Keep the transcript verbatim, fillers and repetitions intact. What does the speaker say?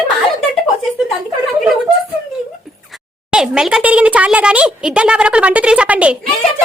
పాలొద్దంటే పోసేస్తుంది, అందుకే నాకు ఇలా వచ్చేస్తుంది. ఏ, మెలకలు తిరిగింది చాలే గానీ ఇద్దరు ఎవరొకరు one two three చెప్పండి.